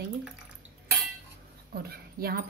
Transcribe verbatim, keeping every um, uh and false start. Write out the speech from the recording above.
और यहाँ।